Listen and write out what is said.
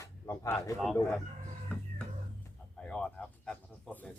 ลองผ่าให้ผมดูครับ ผักไผ่อ่อนครับตัดมาสดๆเลย